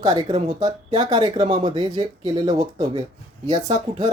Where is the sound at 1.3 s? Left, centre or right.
Right.